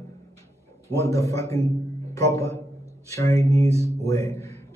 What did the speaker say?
Want the fucking proper Chinese way.